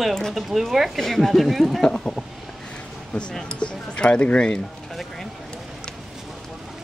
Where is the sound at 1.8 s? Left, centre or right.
Centre.